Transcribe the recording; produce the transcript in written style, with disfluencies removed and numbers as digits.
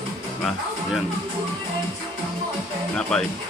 Ah, yan. Tinapay.